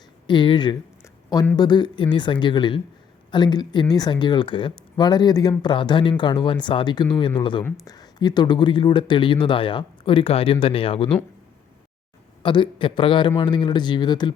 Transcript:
7, 9 എന്നീ സംഖ്യകളിൽ അല്ലെങ്കിൽ എന്നീ സംഖ്യകൾക്ക് വളരെയധികം പ്രാധാന്യം കാണുവാൻ സാധിക്കുന്നു എന്നുള്ളതും ഈ തൊടുകുറിയിലൂടെ തെളിയുന്നതായ ഒരു കാര്യം തന്നെയാകുന്നു. അത് എപ്രകാരമാണ് നിങ്ങളുടെ ജീവിതത്തിൽ